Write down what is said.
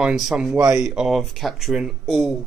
Find some way of capturing all